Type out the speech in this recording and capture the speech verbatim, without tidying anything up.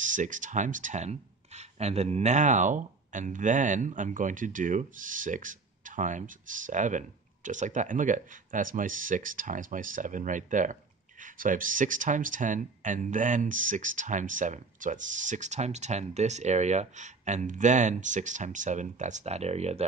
six times ten. And then now, and then I'm going to do six times seven, just like that. And look at, that's my six times my seven right there. So I have six times ten and then six times seven. So that's six times ten, this area, and then six times seven, that's that area there.